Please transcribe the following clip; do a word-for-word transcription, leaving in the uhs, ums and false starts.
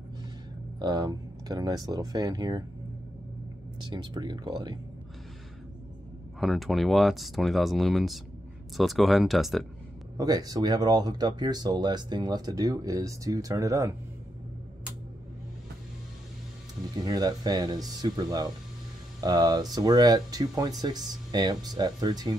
Um, got a nice little fan here. Seems pretty good quality. hundred twenty watts, twenty thousand lumens. So let's go ahead and test it. Okay, so we have it all hooked up here. So last thing left to do is to turn it on. And you can hear that fan is super loud. Uh, so we're at two point six amps at thirteen.